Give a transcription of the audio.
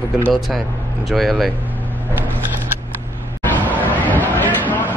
A good little time. Enjoy LA.